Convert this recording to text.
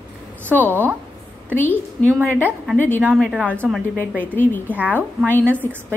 So 3 numerator and denominator also multiplied by 3, we have minus 6 by